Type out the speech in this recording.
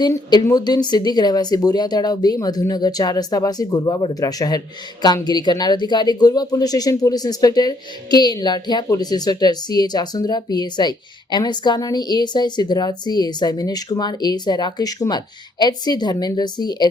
Ilmuddin Siddique, રહેવાસી બોરિયા તળાવ 2, મધુનગર ચાર રસ્તા પાસે, ગોરવા, વડોદરા શહેર. કામગીરી કરનાર અધિકારી: Gorwa police station police inspector K N. Lathiya, police inspector CH Asundra, PSI MS Kanani, ASI Siddharajsinh, ASI Minesh Kumar, ASI Rakesh Kumar, HC Dharmendrasinh.